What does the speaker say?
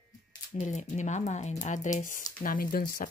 Ni Mama and address namin dun sa